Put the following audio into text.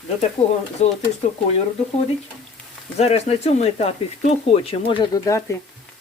До такого золотистого кольору доходить. Зараз на цьому етапі, хто хоче, може додати.